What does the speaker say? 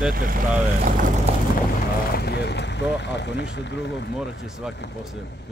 Štete prave, jer to, ako ništa drugo, morat će svaki posle.